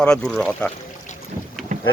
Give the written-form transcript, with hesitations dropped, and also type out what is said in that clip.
করা দূরের হতা।